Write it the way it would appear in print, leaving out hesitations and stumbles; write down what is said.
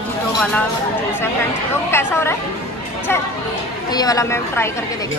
तो वाला जूस है फ्रेंड्स, तो कैसा हो रहा है? अच्छा है। तो ये वाला मैं ट्राई करके देखती हूँ।